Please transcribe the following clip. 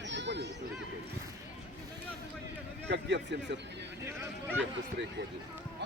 Вы поняли, смотри, какой? Как дед 70 лет быстрее ходит.